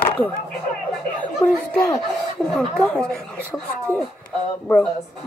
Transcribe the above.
What is that? Oh my gosh, I'm so scared. Bro.